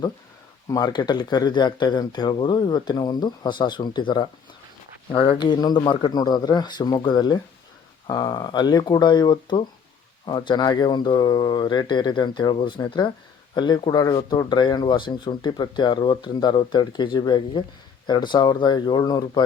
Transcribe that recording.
ಮಾರ್ಕೆಟಲ್ಲಿ ಖರೀದಿ ಆಗ್ತಾಯಿದೆ ಅಂತ ಹೇಳ್ಬೋದು ಇವತ್ತಿನ ಒಂದು ಹೊಸ ಶುಂಠಿ ದರ. ಹಾಗಾಗಿ ಇನ್ನೊಂದು ಮಾರ್ಕೆಟ್ ನೋಡೋದಾದರೆ ಶಿವಮೊಗ್ಗದಲ್ಲಿ, ಅಲ್ಲಿ ಕೂಡ ಇವತ್ತು ಚೆನ್ನಾಗೇ ಒಂದು ರೇಟ್ ಏರಿದೆ ಅಂತ ಹೇಳ್ಬೋದು ಸ್ನೇಹಿತರೆ. ಅಲ್ಲಿ ಕೂಡ ಇವತ್ತು dry and washing ಶುಂಠಿ ಪ್ರತಿ 60ರಿಂದ 62 ಕೆಜಿ ಬ್ಯಾಗಿಗೆ 2700 ರೂಪಾಯಿ.